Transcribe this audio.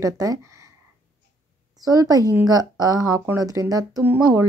ಇರುತ್ತೆ. ಸ್ವಲ್ಪ ಹಿಂಗೆ ಹಾಕೊಳೋದ್ರಿಂದ ತುಂಬ ಒಳ್ಳೆ.